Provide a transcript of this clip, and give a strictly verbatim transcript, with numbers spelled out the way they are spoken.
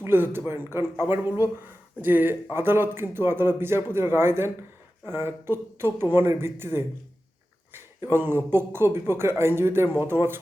তুলে ধরতে পারেন। কারণ আবার বলবো যে আদালত কিন্তু, আদালত বিচারপতিরা রায় দেন তথ্য প্রমাণের ভিত্তিতে এবং পক্ষ বিপক্ষের আইনজীবীদের মতামত।